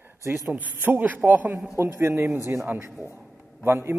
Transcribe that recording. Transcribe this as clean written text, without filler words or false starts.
Sie ist uns zugesprochen und wir nehmen sie in Anspruch, wann immer.